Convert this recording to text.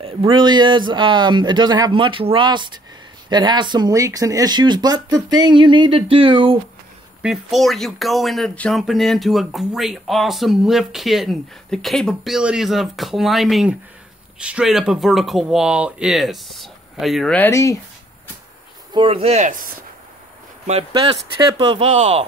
It really is. It doesn't have much rust. It has some leaks and issues, but the thing you need to do before you go into jumping into a great, awesome lift kit and the capabilities of climbing straight up a vertical wall is, are you ready for this? My best tip of all.